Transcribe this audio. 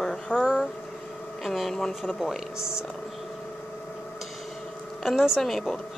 Her, and then one for the boys. So, and this I'm able to put.